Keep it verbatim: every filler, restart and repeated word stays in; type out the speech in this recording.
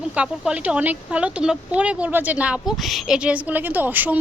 এবং কাপড় কোয়ালিটি অনেক ভালো। তোমরা পরে বলবা যে না আপু, এই ড্রেসগুলো কিন্তু অসম্ভব।